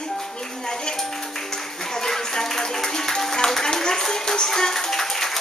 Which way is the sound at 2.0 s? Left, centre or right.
Centre.